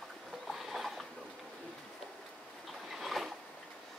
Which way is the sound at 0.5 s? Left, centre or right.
Centre.